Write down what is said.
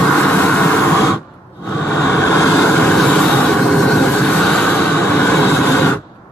(no speech)